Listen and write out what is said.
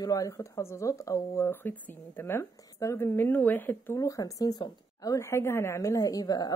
بيقولوا عليه خيط حظاظات أو خيط صيني، تمام. استخدم منه واحد طوله 50 سنتي. أول حاجة هنعملها إيه بقى؟